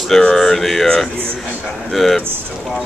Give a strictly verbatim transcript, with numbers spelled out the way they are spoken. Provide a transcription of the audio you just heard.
There are the, uh, the